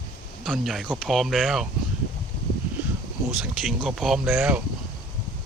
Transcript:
ต้นใหญ่ก็พร้อมแล้ว มูสังคิงก็พร้อมแล้ว